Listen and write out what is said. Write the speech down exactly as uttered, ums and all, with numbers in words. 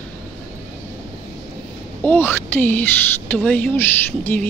Ох ты ж, твою ж дивизию.